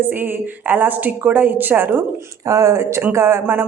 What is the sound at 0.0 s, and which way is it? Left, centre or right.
A woman's voice, right.